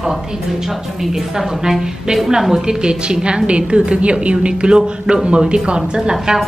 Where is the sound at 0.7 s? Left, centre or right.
Centre.